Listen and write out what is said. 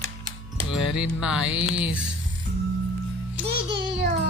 Very nice.